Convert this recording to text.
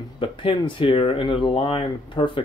the pins here and it'll align perfectly.